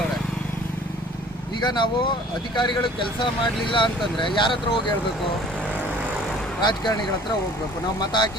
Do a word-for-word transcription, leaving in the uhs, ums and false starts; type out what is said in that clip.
ಈಗ ನಾವು ಅಧಿಕಾರಿಗಳು ಕೆಲಸ ಮಾಡಲಿಲ್ಲ ಅಂತಂದರೆ ಯಾರ ಹತ್ರ ಹೋಗಿ ಹೇಳ್ಬೇಕು? ರಾಜಕಾರಣಿಗಳ ಹತ್ರ ಹೋಗ್ಬೇಕು. ನಾವು ಮತ ಹಾಕಿ.